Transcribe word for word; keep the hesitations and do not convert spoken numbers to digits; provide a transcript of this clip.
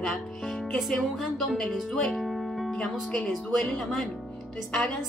Que se unjan donde les duele, digamos que les duele la mano. Entonces háganse